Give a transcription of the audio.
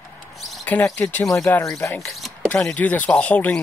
Connected to my battery bank. I'm trying to do this while holding